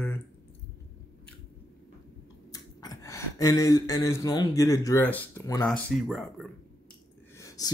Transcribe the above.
And it's gonna get addressed when I see Robert.